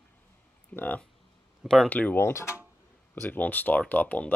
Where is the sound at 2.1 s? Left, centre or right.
Left.